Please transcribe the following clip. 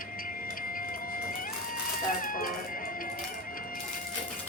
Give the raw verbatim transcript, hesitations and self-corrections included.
তারপর।